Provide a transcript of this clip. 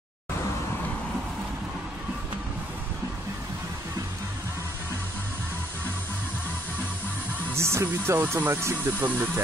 Distributeur automatique de pommes de terre.